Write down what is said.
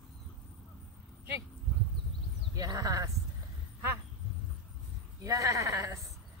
G. Yes. Ha. Yes.